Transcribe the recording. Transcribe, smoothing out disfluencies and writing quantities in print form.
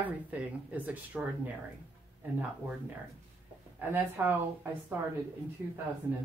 Everything is extraordinary and not ordinary. And that's how I started in 2000.